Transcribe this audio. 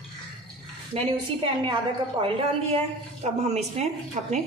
मैंने उसी पैन में आधा कप ऑयल डाल दिया है। तो अब हम इसमें अपने